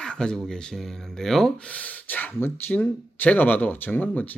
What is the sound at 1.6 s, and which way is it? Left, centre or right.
Speech, left.